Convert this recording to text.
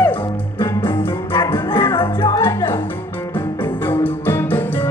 Atlanta, Georgia.